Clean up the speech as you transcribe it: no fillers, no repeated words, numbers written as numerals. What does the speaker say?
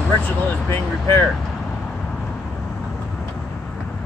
Original is being repaired.